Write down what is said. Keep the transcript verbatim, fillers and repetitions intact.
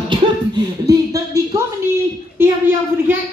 Die, die, die komen niet, die hebben jou voor de gek.